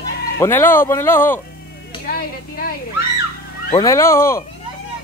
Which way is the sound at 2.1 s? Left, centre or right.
Left.